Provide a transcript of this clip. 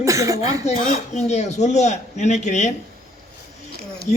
சில வார்த்தைகளை இங்கே சொல்ல நினைக்கிறேன்.